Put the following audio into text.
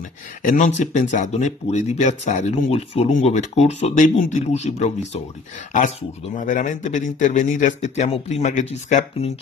E non si è pensato neppure di piazzare lungo il suo lungo percorso dei punti luci provvisori. Assurdo, ma veramente per intervenire aspettiamo prima che ci scappi un